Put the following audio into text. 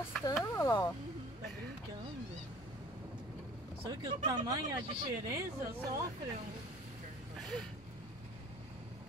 Gostando, olha lá, ó. Tá brincando. Só que o tamanho, a diferença, sofre.